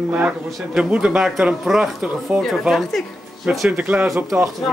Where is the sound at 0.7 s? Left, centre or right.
Centre.